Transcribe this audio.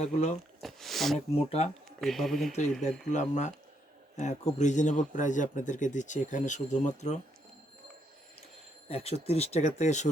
এগুলো অনেক মোটা। এইভাবে কিন্তু এই ব্যাগগুলো আমরা খুব রিজনেবল প্রাইসে আপনাদেরকে দিচ্ছি। এখানে শুধুমাত্র 130 টাকা থেকে শুরু।